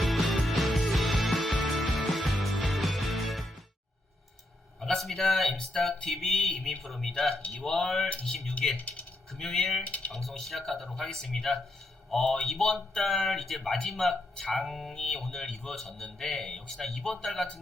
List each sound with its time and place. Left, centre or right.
0.0 s music: centre
4.8 s a sound: centre
5.5 s speech: centre
9.8 s speech: left
10.1 s speech: centre